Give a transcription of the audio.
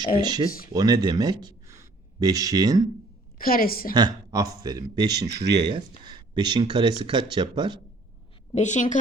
5'i. O ne demek? 5'in karesi. Heh, aferin. 5'in şuraya yaz. 5'in karesi kaç yapar? 5'in.